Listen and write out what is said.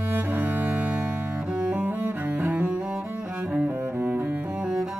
(no speech)